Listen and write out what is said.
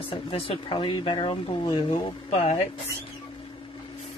This would probably be better on blue, but